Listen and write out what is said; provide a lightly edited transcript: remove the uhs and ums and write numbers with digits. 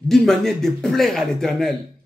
D'une manière de plaire à l'Éternel.